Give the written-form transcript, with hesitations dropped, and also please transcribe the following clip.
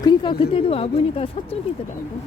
그러니까 그때도 와보니까 서쪽이더라고.